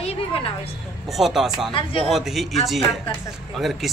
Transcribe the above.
ये भी बनाओ इसको, बहुत आसान है, बहुत ही इजी है। कर सकते। अगर किसी।